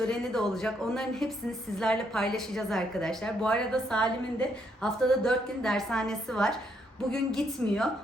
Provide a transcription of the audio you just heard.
Töreni de olacak. Onların hepsini sizlerle paylaşacağız arkadaşlar. Bu arada Salim'in de haftada 4 gün dershanesi var. Bugün gitmiyor.